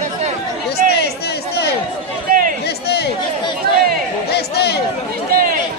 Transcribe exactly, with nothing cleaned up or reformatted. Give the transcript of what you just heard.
Stay, stay, stay. Stay. Stay. Stay.